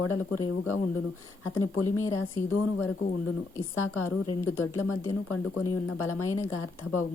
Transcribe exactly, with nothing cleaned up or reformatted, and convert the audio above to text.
గోడలకు రేవుగా ఉండును. అతని పొలిమేర సీదోను వరకు ఉండును. ఇశ్శాఖారు రెండు దొడ్ల మధ్యను పండుకొనియున్న బలమైన గార్ధబము.